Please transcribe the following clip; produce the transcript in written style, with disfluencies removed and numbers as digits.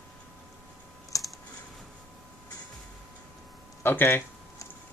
Okay.